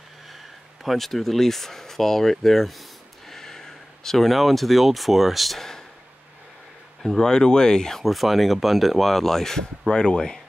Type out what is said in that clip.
Punch through the leaf fall right there. So we're now into the old forest. And right away, we're finding abundant wildlife. Right away.